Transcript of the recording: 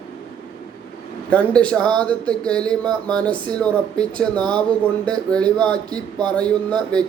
രണ്ട് ഷഹാദത്ത് കലിമ മനസ്സിലുറപ്പിച്ച് നാവുകൊണ്ട് വെളിവാക്കി പറയുന്ന വ്യക്തി.